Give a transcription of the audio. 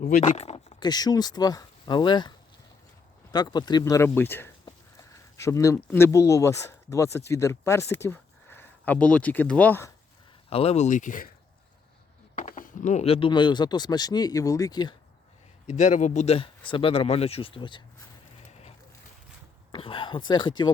У виді кощунства, але так потрібно робити. Щоб не було у вас 20 відер персиків, а було тільки два, але великих. Ну, я думаю, зато смачні і великі, і дерево буде себе нормально чувствувати. Оце я хотів вам.